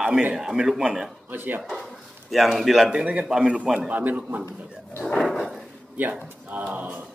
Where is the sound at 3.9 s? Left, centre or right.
Right.